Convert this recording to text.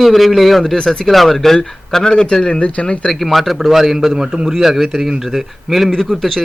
விரைவிலேயே வந்துட்டு சசிகலா அவர்கள் கர்நாடக சிறையிலிருந்து சென்னை சிறைக்கு மாற்றப்படுவார் என்பது மட்டும் உறுதியாகவே தெரிகின்றது. மேலும் இது குறித்த.